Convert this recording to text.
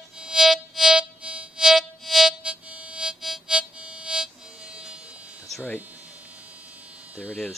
That's right. There it is.